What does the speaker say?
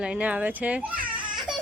લઈને આવે છે.